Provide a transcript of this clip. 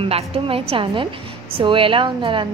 Back to my channel. So ఎలా ఉన్నారు?